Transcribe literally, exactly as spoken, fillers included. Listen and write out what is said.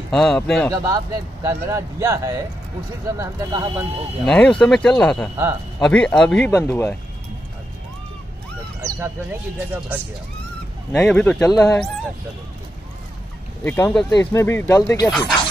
हाँ, अपने आप। जब आपने कैमरा दिया है उसी समय हमने कहा बंद हो गया। नहीं, उस समय चल रहा था। हाँ। अभी अभी बंद हुआ है। अच्छा, अच्छा तो नहीं कि जगह भर गया। नहीं, अभी तो चल रहा है। अच्छा, चलो। एक काम करते हैं, इसमें भी डाल दे क्या फिर?